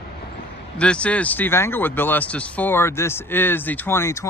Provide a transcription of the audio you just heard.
This is Steve Engel with Bill Estes Ford. This is the 2020.